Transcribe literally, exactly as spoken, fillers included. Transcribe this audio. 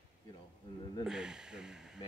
You know, and then, then the, the